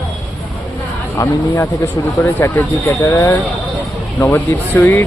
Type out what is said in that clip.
আমিনিয়া থেকে শুরু করে চ্যাটার্জি ক্যাটারার, নবদ্বীপ সুইট।